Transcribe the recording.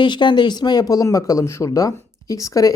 Değişken değiştirme yapalım bakalım şurada. X kare.